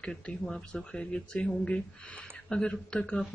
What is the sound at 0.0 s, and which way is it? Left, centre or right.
Speech, centre.